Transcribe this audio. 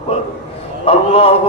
আল্লাহ।